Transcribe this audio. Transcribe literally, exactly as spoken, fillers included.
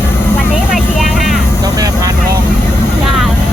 วันนี้มาเชียร์ค่ะ เจ้าแม่พานทอง จ้า